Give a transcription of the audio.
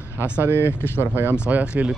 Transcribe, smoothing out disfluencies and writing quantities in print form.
اثر کشورهای همسایه خیلی.